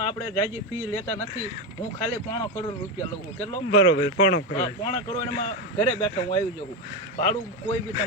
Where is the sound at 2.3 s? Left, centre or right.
Centre.